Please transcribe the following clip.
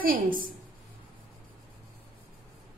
Things.